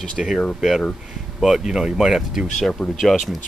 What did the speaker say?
Just a hair better, but you know, you might have to do separate adjustments.